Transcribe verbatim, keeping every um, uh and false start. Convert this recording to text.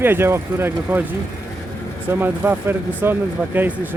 Wiedział, o którego chodzi. Co ma dwa Fergusony, dwa Case'y.